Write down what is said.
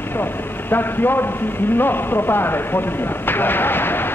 Dacci oggi il nostro pane quotidiano.